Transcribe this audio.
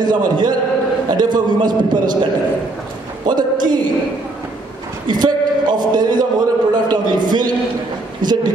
Are here, and therefore we must prepare a strategy. What the key effect of terrorism over a period of time we feel is a